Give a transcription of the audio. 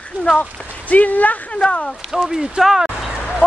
Noch. Sie lachen doch, Tobi, toll.